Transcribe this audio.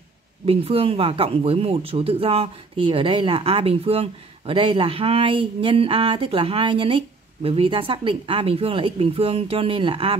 bình phương và cộng với một số tự do. Thì ở đây là a bình phương, ở đây là 2 nhân a tức là 2 nhân x. Bởi vì ta xác định a bình phương là x bình phương cho nên là a.